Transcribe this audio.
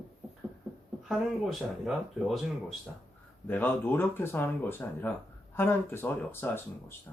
하는 것이 아니라 되어지는 것이다. 내가 노력해서 하는 것이 아니라 하나님께서 역사하시는 것이다.